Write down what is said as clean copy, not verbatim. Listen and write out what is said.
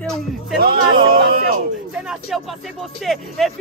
Ser um. Cê não nasceu pra ser um, cê nasceu pra ser você.